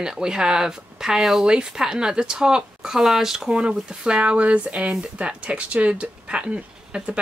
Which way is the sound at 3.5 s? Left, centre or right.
Right.